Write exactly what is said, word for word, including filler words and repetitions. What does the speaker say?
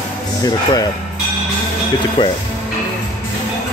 Hit a crab. Hit the crab.